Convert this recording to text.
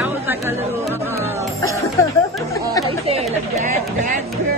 I was like a little, how you say it, like dad's girl.